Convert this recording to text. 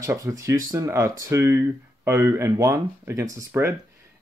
Matchups with Houston are 2-0-1 against the spread.